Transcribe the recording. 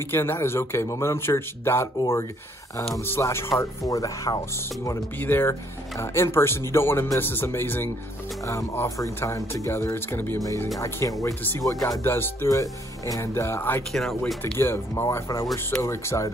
Weekend, that is okay. momentumchurch.org/heartforthehouse. You want to be there in person. You don't want to miss this amazing offering time together. It's going to be amazing. I can't wait to see what God does through it, and I cannot wait to give. My wife and I, we're so excited.